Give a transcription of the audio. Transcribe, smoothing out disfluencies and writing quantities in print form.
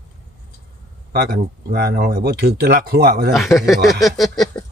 พากันว่านะห้อยบ่ถือแต่ลักหัวว่าซั่นว่า